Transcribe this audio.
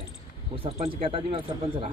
वो सरपंच कहता जी मैं सरपंच रहा।